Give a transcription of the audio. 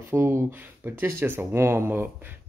Food, but this just a warm up.